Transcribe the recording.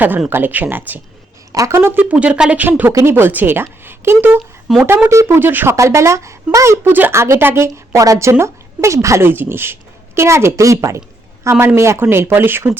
অসাধারণ কালেকশন আছে। এখন অবধি পুজোর কালেকশন ঢোকেনি বলছে এরা, কিন্তু মোটামুটি পুজোর সকালবেলা বা এই পুজোর আগে টাগে পরার জন্য বেশ ভালোই জিনিস, কেনা যেতেই পারে। আমার মেয়ে এখন নেল পলিশ খুঁজছে।